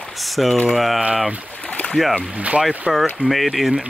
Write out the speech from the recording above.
So yeah, Viper made in